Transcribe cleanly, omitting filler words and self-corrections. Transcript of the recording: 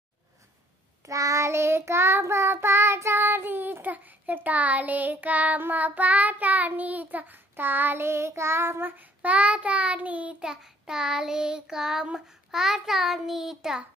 Tale kama patanita, tale kama patanita, tale kama patanita, tale kama patanita.